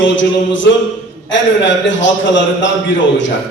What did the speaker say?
Yolculuğumuzun en önemli halkalarından biri olacak.